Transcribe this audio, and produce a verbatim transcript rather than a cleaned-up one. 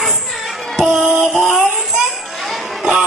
Parents.